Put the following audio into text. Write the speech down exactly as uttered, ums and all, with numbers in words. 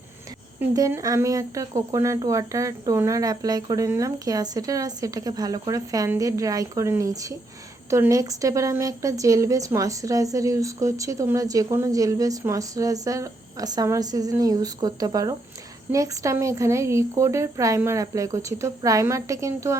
দেন আমি একটা coconut water toner apply করে নিলাম কেয়া শেঠের, আর সেটাকে ভালো করে ফ্যান দিয়ে ড্রাই করে নিয়েছি। তো নেক্সট এবার আমি একটা jail base moisturiser use করছি। তোমরা যে কোনো jail base moisturiser summer সিজনে ইউজ করতে পারো। নেক্সট আমি এখানে রিকোডের প্রাইমার অ্যাপ্লাই করছি। তো প্রাইমারটা কিন্তু।